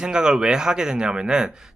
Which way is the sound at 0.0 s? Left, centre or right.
Centre.